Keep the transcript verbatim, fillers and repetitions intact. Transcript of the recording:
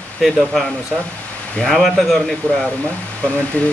त्यही दफा अनुसार यहाँबाट गर्ने कुराहरूमा फर्मेन्टी।